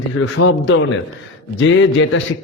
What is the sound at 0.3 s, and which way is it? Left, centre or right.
A man's voice, left.